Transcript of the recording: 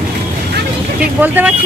ঠিক বলতে পারছি।